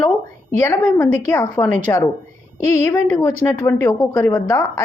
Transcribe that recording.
80 మందికి ఆహ్వానించారు. ఈ ఈవెంట్కు వచ్చినటువంటి ఒక్కొక్కరి వద్ద